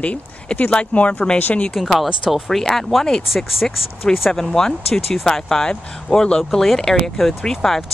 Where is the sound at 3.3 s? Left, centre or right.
Centre.